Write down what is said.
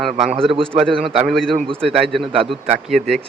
বাংলা ভাষাটা বুঝতে পারছে না, যখন তামিল বলছি তখন বুঝতে পারছি, তাই জন্য দাদু তাকিয়ে দেখছে।